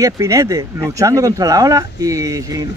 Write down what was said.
Espinete, luchando contra la ola y sin.